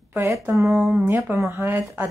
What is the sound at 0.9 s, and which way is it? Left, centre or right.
Speech, right.